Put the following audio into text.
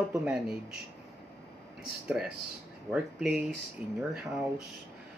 To manage stress, workplace, in your house.